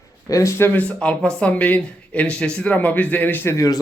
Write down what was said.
Eniştemiz Alparslan Bey'in eniştesidir ama biz de enişte diyoruz.